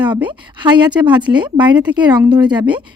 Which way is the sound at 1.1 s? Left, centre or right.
Centre.